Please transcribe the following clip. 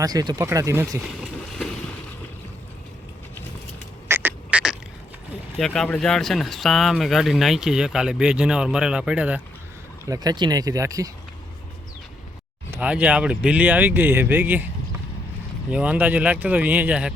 માછલી તો પકડાતી નથી. એક આપણે ઝાડ છે ને સામે ગાડી નાખી છે. કાલે બે જનાવર મરેલા પડ્યા હતા એટલે ખેંચી નાખી હતી આખી. તો આજે આપણી ભીલી આવી ગઈ છે ભેગી. એવો અંદાજો લાગતો તો અહીંયા જાય.